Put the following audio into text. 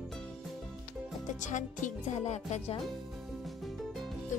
आता छान थिक झाला आहे आपला जाम.